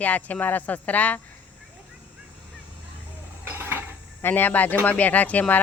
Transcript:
આ છે મારા સસરા અને આ બાજુમાં બેઠા છે મારા.